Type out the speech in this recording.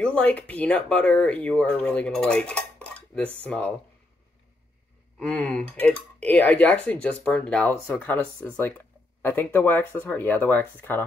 You like peanut butter, you are really gonna like this smell. I actually just burned it out, so it kind of is like, I think the wax is hard. Yeah, the wax is kind of